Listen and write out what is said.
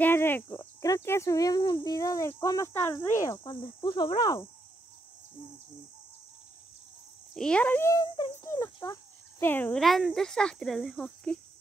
Creo que subimos un video de cómo está el río cuando se puso bravo. Y ahora bien tranquilo está. Pero gran desastre dejó aquí.